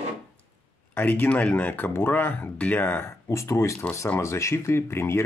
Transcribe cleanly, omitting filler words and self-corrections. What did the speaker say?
Оригинальная кобура для устройства самозащиты Premier.